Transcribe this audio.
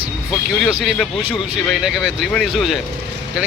Four curiosity મેં પૂછ્યું ઋષિભાઈને કે ભાઈ, ત્રિવેણી શું છે? તેણે